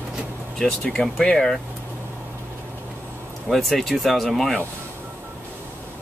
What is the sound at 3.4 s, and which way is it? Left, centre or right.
Speech, centre.